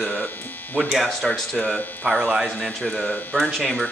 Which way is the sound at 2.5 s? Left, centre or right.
Centre.